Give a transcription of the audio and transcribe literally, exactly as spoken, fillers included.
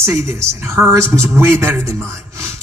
Say this, and hers was way better than mine.